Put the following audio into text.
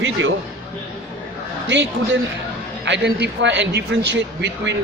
Video, they couldn't identify and differentiate between.